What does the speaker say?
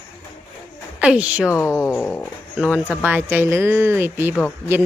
ไอ้โช นอนสบายใจเลย ปีบอกเย็น